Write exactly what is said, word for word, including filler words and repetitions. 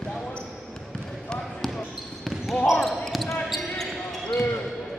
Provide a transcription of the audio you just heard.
Go hard. Good.